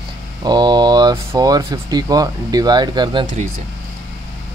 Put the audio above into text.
और 450 को डिवाइड कर दें 3 से।